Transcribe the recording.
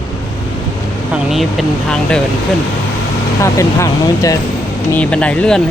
ฝั่งนี้เป็นทางเดินขึ้น ถ้าเป็นฝั่งนู้นจะมีบันไดเลื่อน